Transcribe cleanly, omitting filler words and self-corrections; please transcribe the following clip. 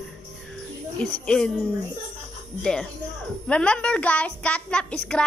It's in there. Remember guys, Catnap is